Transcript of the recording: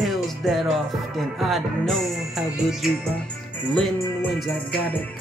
Hills that often. I know how good you are. Lynn wins, I got a.